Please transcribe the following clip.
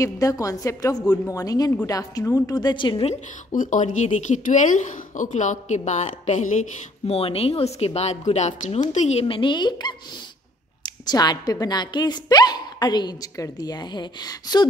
Give the concept of good morning and good afternoon to the children. और ये देखिए 12 o'clock के बाद पहले मॉर्निंग, उसके बाद गुड आफ्टरनून। तो ये मैंने एक चार्ट पे बना के इस पे अरेंज कर दिया है। सो।